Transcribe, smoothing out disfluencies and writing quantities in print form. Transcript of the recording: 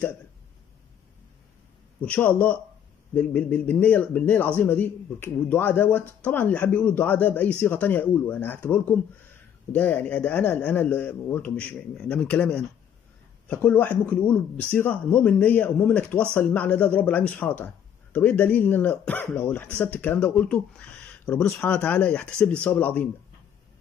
وان شاء الله بالنية العظيمة دي والدعاء دوت. طبعا اللي حابب يقول الدعاء ده باي صيغة تانية يقوله، أنا هكتبه لكم، ده يعني ده أنا اللي قلته، مش ده من كلامي أنا، فكل واحد ممكن يقوله بصيغة، المهم النية، والمهم انك توصل المعنى ده لرب العالمين سبحانه وتعالى. طب إيه الدليل ان أنا لو احتسبت الكلام ده وقلته ربنا سبحانه وتعالى يحتسب لي الثواب العظيم ده؟